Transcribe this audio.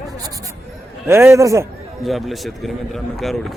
ए दर्शा, जे आपल्या शेतकरी मित्रांना कारवडी.